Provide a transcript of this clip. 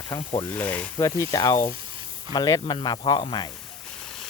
ทั้งผลเลย เพื่อที่จะเอา เมล็ดมันมาเพาะใหม่